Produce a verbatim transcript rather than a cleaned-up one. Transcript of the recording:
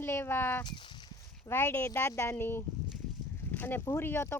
લેવા વાડે દાદાની. અને ભૂરીયો તો.